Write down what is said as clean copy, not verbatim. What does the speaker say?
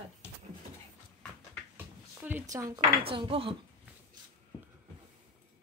クリちゃん、クリちゃん、ご飯。